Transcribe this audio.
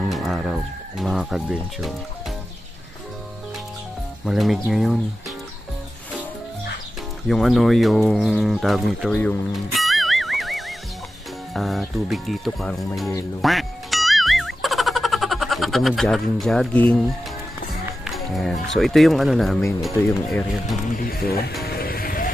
Yung araw, mga ka-adventure. Malamig ngayon. Yung ano, yung tawag nito, yung tubig dito parang may yelo. Pwede ka mag-jogging-jogging. Ayan. So ito yung ano namin, ito yung area namin dito.